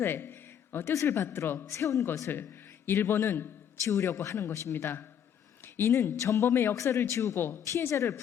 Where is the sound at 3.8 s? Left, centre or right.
Left.